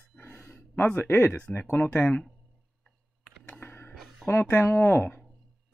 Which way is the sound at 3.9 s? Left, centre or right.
Centre.